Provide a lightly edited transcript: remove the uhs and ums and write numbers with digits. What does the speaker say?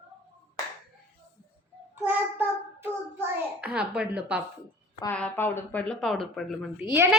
हा, पडलं पापू, पावडर पडलं, पावडर पडलं म्हणते. ये.